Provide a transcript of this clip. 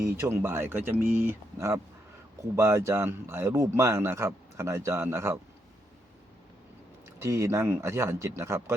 ช่วงบ่ายก็จะมีนะครับ ครูบาอาจารย์หลายรูปมากนะครับคณาจารย์นะครับ ที่นั่งอธิษฐานจิตนะครับก็